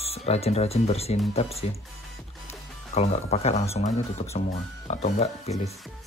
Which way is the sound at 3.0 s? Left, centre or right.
Left.